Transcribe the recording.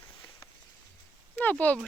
No, pobre.